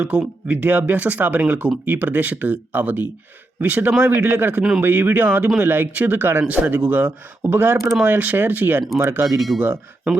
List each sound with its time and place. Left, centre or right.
0.0 s speech: right
7.5 s speech: right